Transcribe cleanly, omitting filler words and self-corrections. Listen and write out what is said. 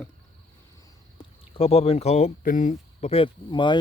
เขาเพราะเป็นเขาเป็นประเภทไม้